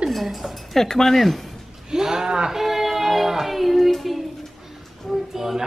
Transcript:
Yeah, come on in. Hey, Hootie.